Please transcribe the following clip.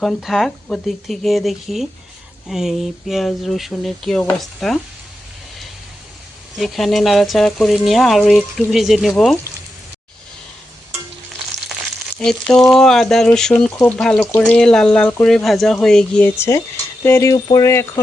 এখন থাক, ওদিক থেকে দেখি এই পেঁয়াজ রসুনের কি অবস্থা। এখানে নাড়াচাড়া করে নিয়ে আরও একটু ভেজে নেব। এই তো আদা রসুন খুব ভালো করে লাল লাল করে ভাজা হয়ে গিয়েছে। তো এরই উপরে এখন।